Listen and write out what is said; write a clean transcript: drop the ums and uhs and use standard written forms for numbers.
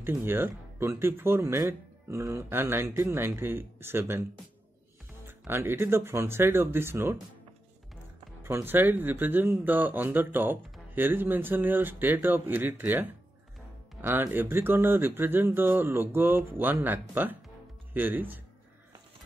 Here 24 May 1997, and it is the front side of this note. Front side represent the on the top. Here is mentioned here state of Eritrea, and every corner represent the logo of one Nakfa. Here is.